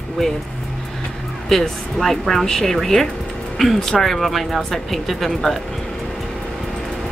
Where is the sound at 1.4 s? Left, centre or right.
Centre.